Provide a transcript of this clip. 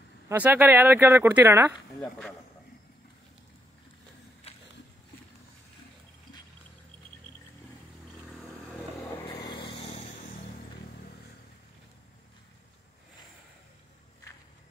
ಹೊಸ ಕರ ಯಾರು ಕೇಳಿದ್ರೆ ಕೊಡ್ತೀರಣ್ಣ? ಇಲ್ಲ, ಕೊಡಲ್ಲ.